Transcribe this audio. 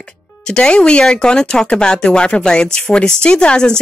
Today we are going to talk about the wiper blades for this 2000.